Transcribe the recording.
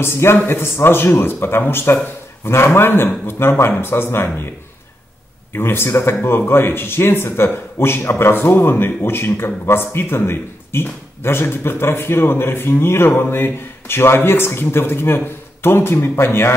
Россиян это сложилось, потому что в нормальном, вот нормальном сознании, и у меня всегда так было в голове, чеченец — это очень образованный, очень как бы воспитанный и даже гипертрофированный, рафинированный человек с какими-то вот такими тонкими понятиями.